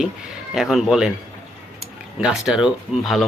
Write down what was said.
এখন বলেন গাছটারও ভালো।